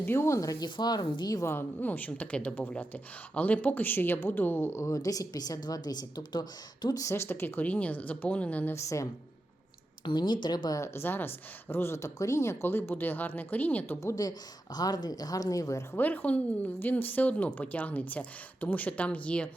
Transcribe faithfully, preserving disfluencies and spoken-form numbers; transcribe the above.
Біон, Радіфарм, Віва, ну, в общем, таке додати. Але поки що я буду десять п'ятдесят два десять. Тобто тут все ж таки коріння заповнене не все. Мені треба зараз розвиток коріння. Коли буде гарне коріння, то буде гарний, гарний верх. Верх он, він все одно потягнеться, тому що там є.